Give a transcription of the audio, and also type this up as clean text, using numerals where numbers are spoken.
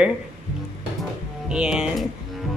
Ayan.